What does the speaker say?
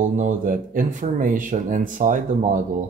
We'll know that information inside the model.